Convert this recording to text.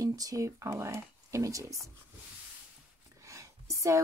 Into our images. So